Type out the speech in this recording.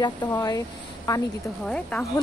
রাখতে হয়, পানি দিতে হয়, তাহলে।